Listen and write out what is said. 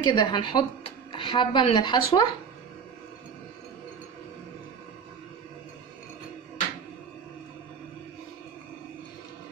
كده هنحط حبة من الحشوة.